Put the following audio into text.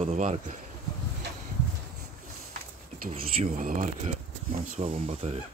Ładowarkę. Tu wrzucimy ładowarkę. Mam słabą baterię.